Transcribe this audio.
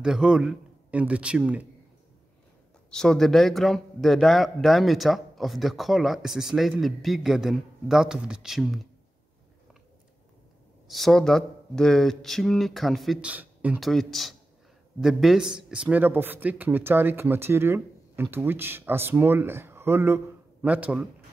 The hole in the chimney. So the diagram, the diameter of the collar is slightly bigger than that of the chimney, so that the chimney can fit into it. The base is made up of thick metallic material into which a small hollow metal.